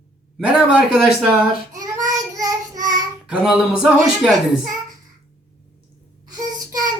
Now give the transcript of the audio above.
Merhaba arkadaşlar. Merhaba arkadaşlar. Kanalımıza hoş geldiniz. Hoş geldiniz.